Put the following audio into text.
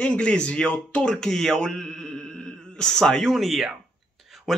الإنجليزية والتركيه والصهيونيه.